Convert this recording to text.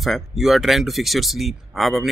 है, you are trying to fix your sleep, आप अपनी।